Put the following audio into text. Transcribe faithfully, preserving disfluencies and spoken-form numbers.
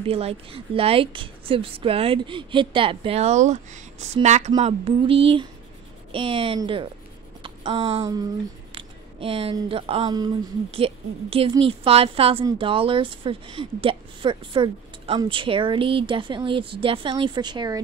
Be like, like, subscribe, hit that bell, smack my booty, and, um, and, um, get, give me five thousand dollars for, de- for, for, um, charity. Definitely, it's definitely for charity.